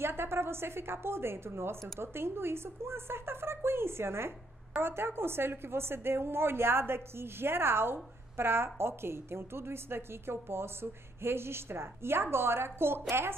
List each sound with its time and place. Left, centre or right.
0.0 s a woman's voice: right